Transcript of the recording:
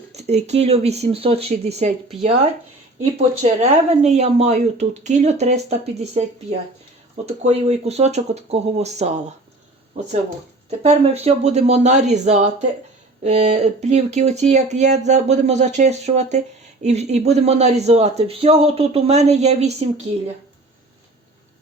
Кіло 865. І почеревини я маю тут кіло 355. Отакий ой кусочок отакого сала. Оце во. Тепер ми все будемо нарізати. Плівки оці, як є, будемо зачищувати і будемо нарізати. Всього тут у мене є 8 кіля.